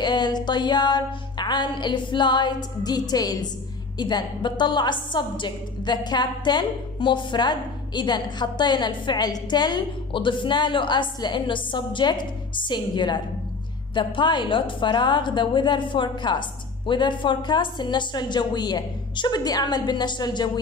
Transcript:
الطيار عن ال flight details. إذا بتطلع ال subject the captain مفرد، إذا حطينا الفعل tell وضفنا له s لأنه ال subject singular. The pilot فراغ the weather forecast. Weather forecast النشرة الجوية. شو بدي أعمل بالنشرة الجوية؟